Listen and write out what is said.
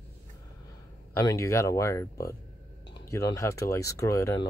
I mean, you gotta wire it, but you don't have to like screw it in.